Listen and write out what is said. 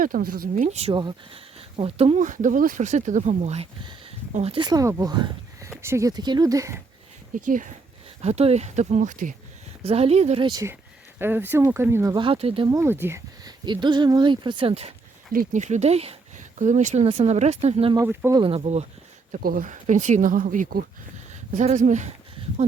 Я там зрозумію? Нічого. От, тому довелось просити допомоги. От, і слава Богу, що є такі люди, які готові допомогти. Взагалі, до речі, в цьому каміно багато йде молоді і дуже малий процент літніх людей. Коли ми йшли на Санабрес, там, мабуть, половина було такого пенсійного віку. Зараз ми.